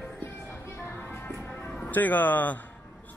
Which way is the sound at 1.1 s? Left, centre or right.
Left.